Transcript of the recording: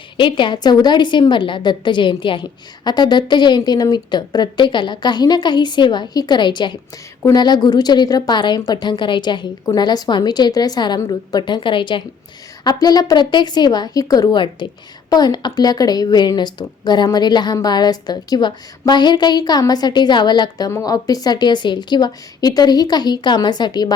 येत्या 14 डिसेंबरला दत्त जयंती आहे. आता दत्त जयंतीनिमित्त प्रत्येकाला काही ना काही सेवा ही करायची आहे. कुणाला गुरुचरित्र पारायण पठण करायचे आहे, कुणाला स्वामी चरित्र सारामृत पठण करायचे आहे. आपल्याला प्रत्येक सेवा ही करू वाटते, पण आपल्याकडे वेळ नसतो. घरामध्ये लहान बाळ असतं किंवा बाहेर काही कामासाठी जावं लागतं, मग ऑफिससाठी असेल किंवा इतरही काही कामासाठी.